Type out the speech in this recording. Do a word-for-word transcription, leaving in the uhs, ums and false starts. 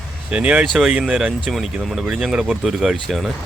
ശനിയാഴ്ച വൈകുന്നേരം അഞ്ച് മണിക്ക് നമ്മുടെ വിഴിഞ്ഞം കടപ്പുറത്ത് ഒരു കാഴ്ചയാണ്.